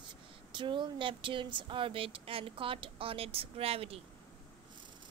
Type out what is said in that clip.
through Neptune's orbit and caught on its gravity.